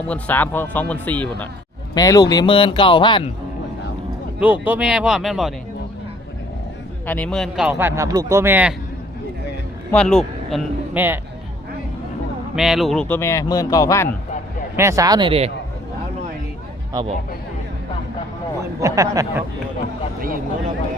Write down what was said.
23,000 24,000พุ่นน่ะแม่ลูกนี่19,000ลูกตัวแม่พ่อแม่นบ่นี่ อันนี้19,000ครับ ลูกตัวแม่ ม่วนลูกอันแม่ แม่ลูกลูกตัวแม่19,000แม่สาวนี่ดิ สาวน้อยนี่ เอาบ่ 16,000 ได้ยินแล้วเราไป